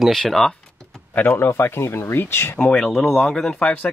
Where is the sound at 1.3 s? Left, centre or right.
Left.